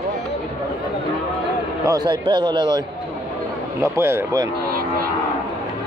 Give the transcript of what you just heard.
No, 6 pesos le doy. No puede, bueno.